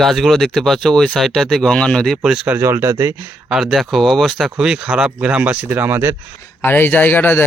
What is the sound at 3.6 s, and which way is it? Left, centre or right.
Speech, centre.